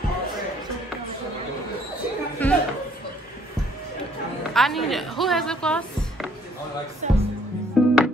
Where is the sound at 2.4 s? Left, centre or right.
Centre.